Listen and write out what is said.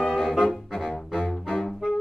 (no speech)